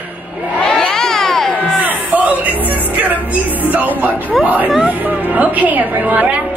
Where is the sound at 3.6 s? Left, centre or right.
Right.